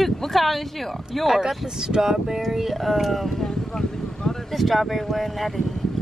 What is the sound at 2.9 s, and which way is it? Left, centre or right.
Speech, centre.